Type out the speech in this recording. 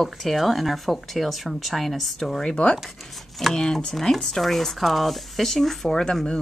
Folktale in our Folktales from China storybook. And tonight's story is called Fishing for the Moon.